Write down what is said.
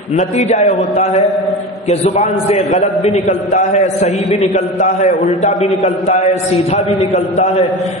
नतीजा यह होता है कि जुबान से गलत भी निकलता है, सही भी निकलता है, उल्टा भी निकलता है, सीधा भी निकलता है।